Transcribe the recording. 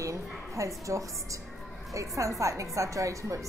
Has just, it sounds like an exaggeration, but it's